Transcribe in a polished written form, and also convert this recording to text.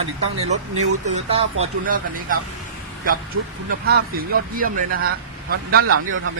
ติดตั้งในรถ New Toyota Fortuner คันนี้ครับ กับชุดคุณภาพเสียงยอดเยี่ยมเลยนะฮะด้านหลังนี่เราทำเป็น